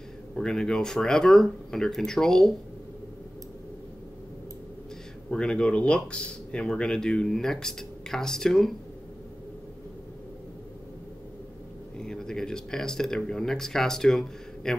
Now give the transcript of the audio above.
We're going to go forever under control. We're going to go to looks and we're going to do next costume. And I think I just passed it. There we go. Next costume. And